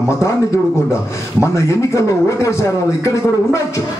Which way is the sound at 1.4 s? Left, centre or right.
Left.